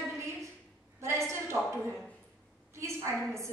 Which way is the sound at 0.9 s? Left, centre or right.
Right.